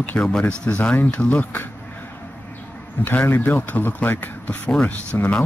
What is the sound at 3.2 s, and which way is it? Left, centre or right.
Speech, left.